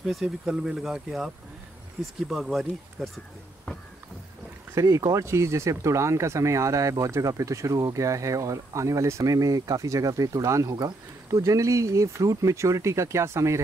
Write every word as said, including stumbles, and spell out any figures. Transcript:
में से भी कलमें लगा के आप इसकी बागवानी कर सकते हैं। सर एक और चीज़, जैसे अब तुड़ान का समय आ रहा है, बहुत जगह पे तो शुरू हो गया है और आने वाले समय में काफ़ी जगह पे तुड़ान होगा, तो जनरली ये फ्रूट मैच्योरिटी का क्या समय?